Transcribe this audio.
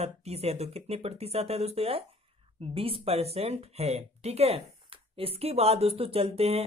36 है। तो कितने प्रतिशत है दोस्तों यार? 20% है। ठीक है, इसके बाद दोस्तों चलते हैं।